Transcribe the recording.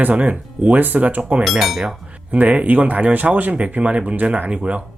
에서는 OS가 조금 애매한데요. 근데 이건 단연 샤오신 100P만의 문제는 아니고요.